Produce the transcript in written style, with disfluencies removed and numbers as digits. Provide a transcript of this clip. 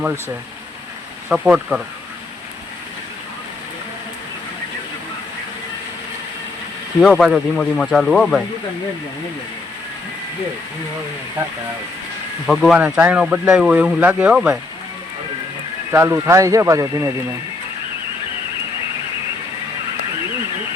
મળશે. સપોર્ટ કરો. થયો પાછો ધીમો ધીમો ચાલુ હો ભાઈ. ભગવાને ચાયણો બદલાવ્યો એવું લાગે હો ભાઈ. ચાલુ થાય છે પાછો ધીમે ધીમે.